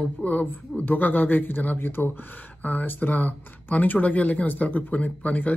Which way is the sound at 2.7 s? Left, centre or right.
Left.